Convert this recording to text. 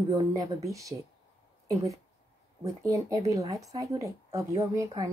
Will never be shit. And within every life cycle of your reincarnation,